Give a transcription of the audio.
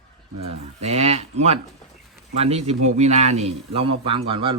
แต่งวด วันที่ 16 มีนานี่ เรามาฟังก่อนว่า